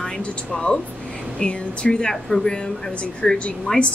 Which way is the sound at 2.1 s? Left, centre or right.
Centre.